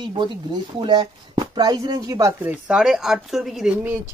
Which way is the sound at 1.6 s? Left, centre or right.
Right.